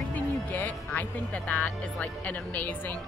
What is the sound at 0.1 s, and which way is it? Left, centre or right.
Speech, left.